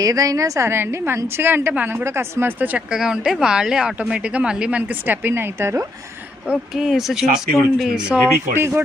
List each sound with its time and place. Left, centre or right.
0.0 s a woman's voice: right
2.6 s speech: centre
4.8 s speech: right
6.5 s speech: centre
8.5 s a woman's voice: right